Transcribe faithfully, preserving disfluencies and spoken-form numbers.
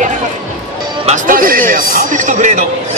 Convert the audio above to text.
マスターグレードやパーフェクトグレード。